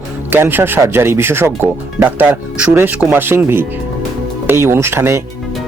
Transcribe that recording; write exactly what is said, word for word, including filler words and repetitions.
Cancer surgery বিশেষজ্ঞ doctor Suresh Kumar Singhvi এই অনুষ্ঠানে।